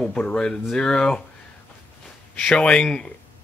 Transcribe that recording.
We'll put it right at 0. Showing